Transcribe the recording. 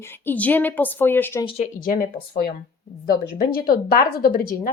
Idziemy po swoje szczęście, idziemy po swoją zdobycz. Będzie to bardzo dobry dzień na